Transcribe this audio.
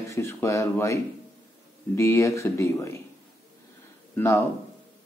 X square y dx dy. Now